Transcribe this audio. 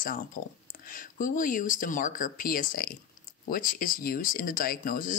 Example, we will use the marker PSA, which is used in the diagnosis.